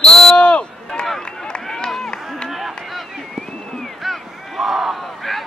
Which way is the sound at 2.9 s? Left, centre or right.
Centre.